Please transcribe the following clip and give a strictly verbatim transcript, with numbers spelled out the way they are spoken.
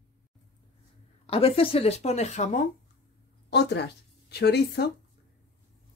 A veces se les pone jamón, otras chorizo.